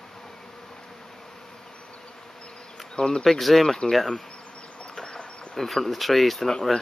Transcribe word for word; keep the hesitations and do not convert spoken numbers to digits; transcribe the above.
On the big zoom I can get them. In front of the trees, they're not really.